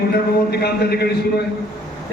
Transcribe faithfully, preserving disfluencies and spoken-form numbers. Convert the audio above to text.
मोठ्या प्रमाणावरती काम त्या ठिकाणी सुरू आहे.